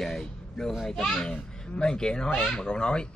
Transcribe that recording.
Về đưa 200.000. Mấy anh kia nói em mà câu nói.